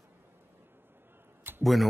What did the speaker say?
Bueno.